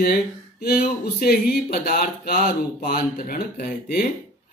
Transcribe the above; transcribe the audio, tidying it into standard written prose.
है तो उसे ही पदार्थ का रूपांतरण कहते।